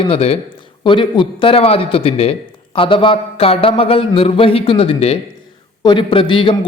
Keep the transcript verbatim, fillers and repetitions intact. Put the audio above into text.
പറയുന്നത് ഒരു ഉത്തരവാദിത്വത്തിന്റെ അഥവാ കടമകൾ നിർവഹിക്കുന്നതിന്റെ ഒരു പ്രതീകം.